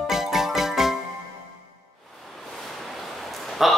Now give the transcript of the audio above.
好。